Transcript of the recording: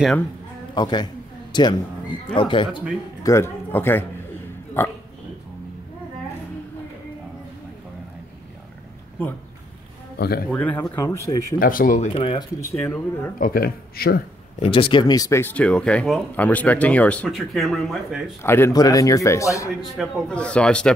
Tim? Okay. Tim. okay. Yeah, That's me. Good. Okay. Look. Okay. We're going to have a conversation. Absolutely. Can I ask you to stand over there? Okay. Sure. And just give me space too, okay? Well, I'm respecting yours. Put your camera in my face. I didn't put it in your face. Politely to step over there. So I've stepped.